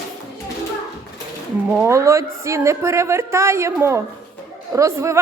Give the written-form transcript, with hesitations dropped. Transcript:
Молодці, не перевертаємо. Розвиваємо.